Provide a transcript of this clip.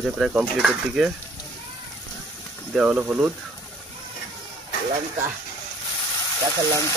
প্রায় কমপ্লিটের দিকে। দেওয়া হলো হলুদ, লঙ্কা, কাঁচা লঙ্কা।